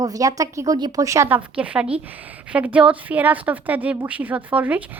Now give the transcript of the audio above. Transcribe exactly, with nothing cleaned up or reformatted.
Ja takiego nie posiadam w kieszeni, że gdy otwierasz, to wtedy musisz otworzyć.